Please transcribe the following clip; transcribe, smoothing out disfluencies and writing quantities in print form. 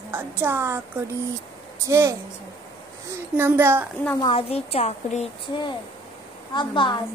ચાકરી છે, નમાઝી ચાકરી છે. આ.